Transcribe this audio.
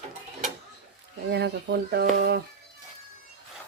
อันนี้ค่ะกับคนโต